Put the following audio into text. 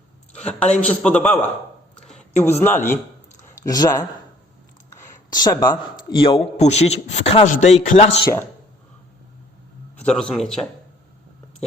Ale im się spodobała. I uznali, że trzeba ją puścić w każdej klasie. Wy to rozumiecie?